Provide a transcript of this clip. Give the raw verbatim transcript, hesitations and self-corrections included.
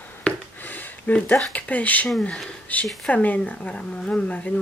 Le Dark Passion chez Famen. Voilà, mon homme m'avait demandé.